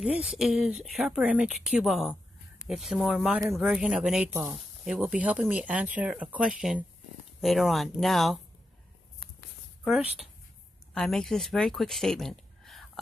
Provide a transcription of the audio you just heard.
This is Sharper Image Cueball. It's the more modern version of an 8-ball. It will be helping me answer a question later on. Now, first, I make this very quick statement.